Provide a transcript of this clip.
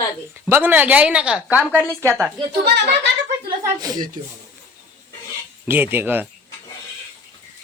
बघ ना, घ्याई ना का काम करलीस की आता? तुम्हाला भाग आता पण तुला सांगते. घेते मला. घेते का?